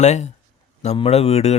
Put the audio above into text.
നമ്മുടെ വീടുകൾ.